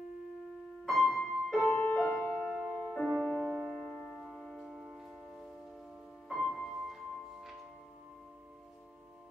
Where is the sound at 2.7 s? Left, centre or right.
Centre.